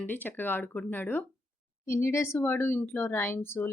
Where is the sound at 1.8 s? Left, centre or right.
Left.